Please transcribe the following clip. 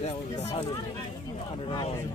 That was the $100.